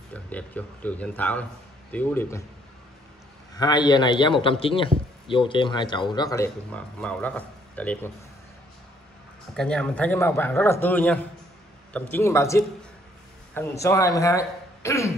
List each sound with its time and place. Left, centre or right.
0.1 s a man's voice: centre
3.5 s a man's voice: centre
9.5 s a man's voice: centre